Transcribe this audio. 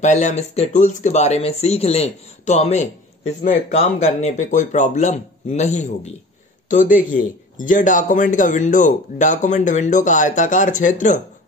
पहले हम इसके टूल्स के बारे में सीख लें तो हमें इसमें काम करने पे कोई प्रॉब्लम नहीं होगी। तो देखिए, यह डॉक्यूमेंट विंडो का आयताकार क्षेत्र।